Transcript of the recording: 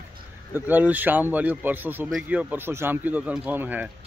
तो कल शाम वाली और परसों सुबह की और परसों शाम की तो कंफर्म है।